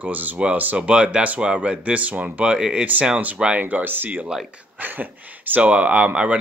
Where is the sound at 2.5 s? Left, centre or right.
Centre.